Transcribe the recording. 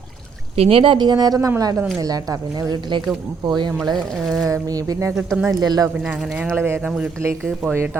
പിന്നീട് അധിക നേരം നമ്മളവിടെ നിന്നില്ല കേട്ടോ. പിന്നെ വീട്ടിലേക്ക് പോയി. നമ്മൾ മീൻ പിന്നെ കിട്ടുന്നില്ലല്ലോ. പിന്നെ അങ്ങനെ ഞങ്ങൾ വേഗം വീട്ടിലേക്ക് പോയിട്ടോ.